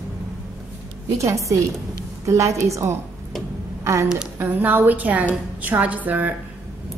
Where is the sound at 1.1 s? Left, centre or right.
Right.